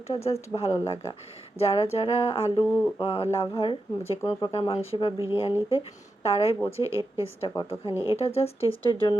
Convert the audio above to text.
Just ভালো লাগা। যারা যারা আলু লাভার যে কোনো প্রকার মাংসে বা বিরিয়ানিতে, তারাই বোঝে এর টেস্টটা কতখানি। এটা জাস্ট টেস্টের জন্য।